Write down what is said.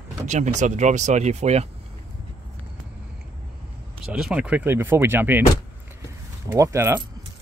I'll jump inside the driver's side here for you. So I just want to quickly, before we jump in, I'll lock that up.